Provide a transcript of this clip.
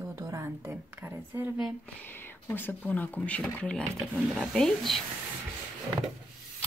Deodorante ca rezerve. O să pun acum și lucrurile astea pe undeva pe aici.